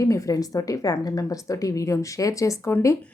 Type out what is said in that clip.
మీ friends తోటి, family members తోటి ఈ వీడియోని షేర్ చేసుకోండి.